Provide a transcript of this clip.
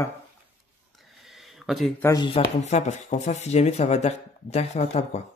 Ok, ça je vais faire comme ça parce que comme ça si jamais ça va direct sur la table quoi.